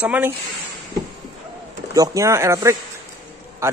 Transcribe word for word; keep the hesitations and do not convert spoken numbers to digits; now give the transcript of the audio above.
Sama nih. Joknya elektrik.